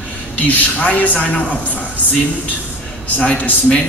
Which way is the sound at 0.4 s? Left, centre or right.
Left.